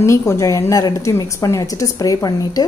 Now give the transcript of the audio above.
தண்ணி கொஞ்சம் எண்ணெய் ரெண்டுத்தையும் மிக்ஸ் பண்ணி வச்சுட்டு ஸ்ப்ரே பண்ணிவிட்டு.